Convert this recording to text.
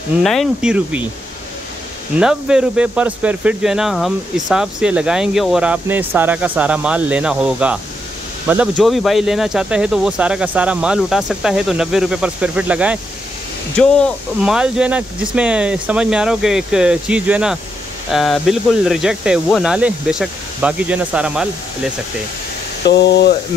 90 रुपी, 90 रुपये पर square feet जो है ना हम हिसाब से लगाएंगे और आपने सारा का सारा माल लेना होगा। मतलब जो भी भाई लेना चाहता है तो वो सारा का सारा माल उठा सकता है। तो 90 रुपये पर स्क्वायर फीट लगाएं। जो माल जो है ना जिसमें समझ में आ रहा हो कि एक चीज़ जो है ना बिल्कुल रिजेक्ट है वो ना ले बेशक, बाकी जो है ना सारा माल ले सकते हैं। तो।